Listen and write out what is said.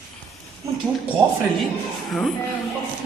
Mano, tem um cofre ali. Hã?